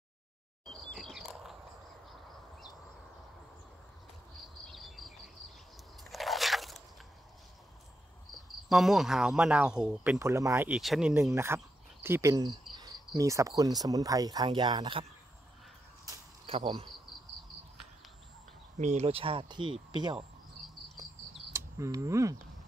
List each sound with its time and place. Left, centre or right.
0.7 s a sound: centre
4.6 s cricket: centre
6.0 s biting: centre
8.6 s speech: centre
16.1 s cricket: right
18.8 s speech: right
21.5 s speech: centre